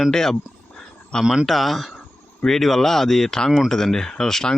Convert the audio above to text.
అంటే ఆ మంట వేడి వల్ల అది స్ట్రాంగ్ ఉంటుందండి. స్ట్రాంగ్.